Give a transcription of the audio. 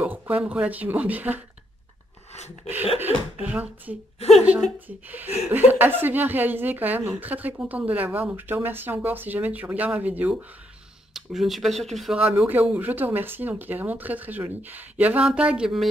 Quand même relativement bien. Gentil, gentil. Assez bien réalisé quand même, donc très très contente de l'avoir. Donc je te remercie encore si jamais tu regardes ma vidéo. Je ne suis pas sûre que tu le feras, mais au cas où, je te remercie. Donc il est vraiment très très joli. Il y avait un tag, mais